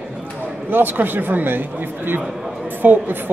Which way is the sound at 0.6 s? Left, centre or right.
Right.